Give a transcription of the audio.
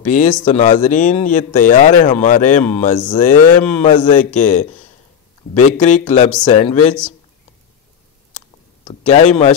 Piece. तो नाज़रीन, ये तैयार है हमारे मज़े मज़े के bakery club sandwich. तो क्या ही।